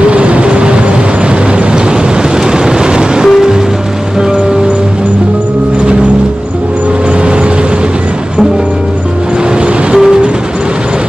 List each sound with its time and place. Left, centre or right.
0.0 s vehicle: right
2.4 s vehicle: centre
9.9 s train: centre